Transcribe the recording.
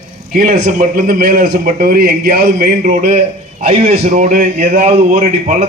கீழரசம்பட்டிலேருந்து மேலரசம்பட்டு வரை எங்கேயாவது main road, highways road ஏதாவது ஓரடி பள்ளம்.